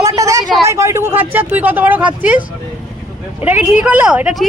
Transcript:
খাবারটা দেখ সবাই কয়টুকু খাচ্ছে আর তুই কত বড় খাচ্ছিস। এটা কি ঠিক হলো? এটা ঠিক।